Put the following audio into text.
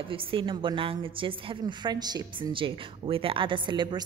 We've seen Bonang just having friendships nje with the other celebrities.